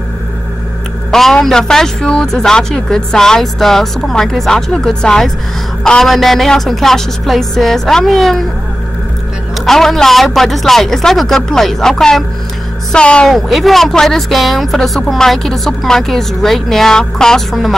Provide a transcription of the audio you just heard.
The fresh foods is actually a good size. The supermarket is actually a good size. And then they have some cashless places. I mean, I wouldn't lie, but it's like a good place, okay? So if you want to play this game for the supermarket, the supermarket is right now across from the